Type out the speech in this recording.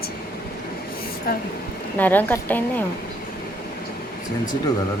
నరం cut అయిందేమో. Sensitive కదా.